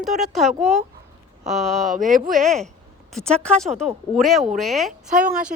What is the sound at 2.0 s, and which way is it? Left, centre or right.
Speech, right.